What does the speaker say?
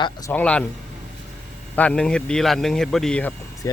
สองร้าน ร้านหนึ่งเฮ็ดดีร้านหนึ่งเฮ็ดบ่ดีครับเสีย